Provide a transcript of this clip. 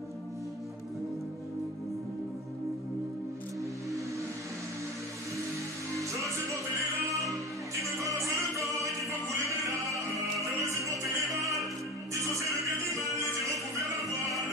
J'aurais supporté les larmes qui me traversent le corps et qui font couler mes larmes. J'aurais supporté les balles, dissocier le bien du mal et j'ai recouvert la voile.